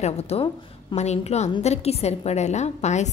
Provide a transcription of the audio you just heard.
రవ్వతో మన ఇంట్లో అందరికీ సరిపడేలా పాయసం.